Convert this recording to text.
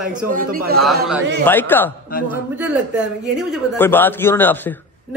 Bike से होंगे तो बाइक का मुझे लगता है, ये नहीं मुझे पता। कोई बात की उन्होंने आपसे?